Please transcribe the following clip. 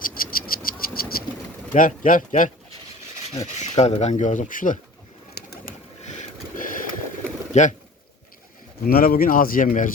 Gel gel gel. Evet, kuş yukarıda, ben gördüm kuşu da. Gel. Bunlara bugün az yem vereceğim.